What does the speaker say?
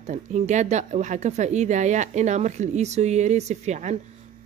Hingaada waxaa ka faa-iidayaa inaa markii la iisoo yeeray si fiican.